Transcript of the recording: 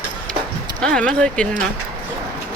ไม่เคยกินนะ